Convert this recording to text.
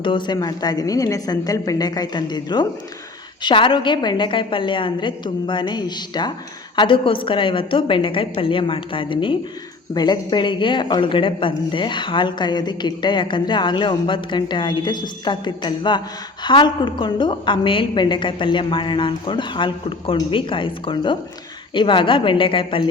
ದೋಸೆ ಮಾಡ್ತಾಯಿದ್ದೀನಿ. ನಿನ್ನೆ ಸಂತೆಲಿ ಬೆಂಡೆಕಾಯಿ ತಂದಿದ್ದರು. ಶಾರುಗೆ ಬೆಂಡೆಕಾಯಿ ಪಲ್ಯ ಅಂದರೆ ತುಂಬಾ ಇಷ್ಟ. ಅದಕ್ಕೋಸ್ಕರ ಇವತ್ತು ಬೆಂಡೆಕಾಯಿ ಪಲ್ಯ ಮಾಡ್ತಾಯಿದ್ದೀನಿ. ಬೆಳಗ್ಗೆ ಬೆಳಿಗ್ಗೆ ಒಳಗಡೆ ಬಂದೆ, ಹಾಲು ಕಾಯೋದಕ್ಕಿಟ್ಟೆ. ಯಾಕಂದರೆ ಆಗಲೇ 9 ಗಂಟೆ ಆಗಿದೆ, ಸುಸ್ತಾಗ್ತಿತ್ತಲ್ವ. ಹಾಲು ಕುಡ್ಕೊಂಡು ಆಮೇಲೆ ಬೆಂಡೆಕಾಯಿ ಪಲ್ಯ ಮಾಡೋಣ ಅಂದ್ಕೊಂಡು ಹಾಲು ಕುಡ್ಕೊಂಡ್ವಿ ಕಾಯಿಸ್ಕೊಂಡು. ಇವಾಗ ಬೆಂಡೆಕಾಯಿ ಪಲ್ಯ.